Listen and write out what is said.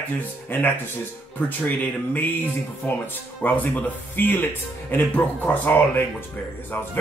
Actors and actresses portrayed an amazing performance where I was able to feel it and it broke across all language barriers. I was